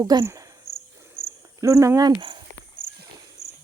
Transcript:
Ugan. Lunangan.